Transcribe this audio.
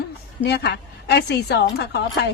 เนี่ยค่ะไอ้42ค่ะขออภัย